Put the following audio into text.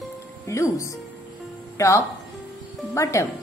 Loose, top, bottom.